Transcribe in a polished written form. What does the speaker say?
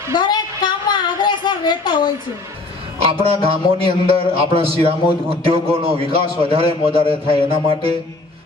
દરેક કામમાં અગ્રેસર રહેતા હોય છે. આપણા ગામોની અંદર આપણા સિરામો ઉદ્યોગોનો વિકાસ વધારે વધારે થાય એના માટે.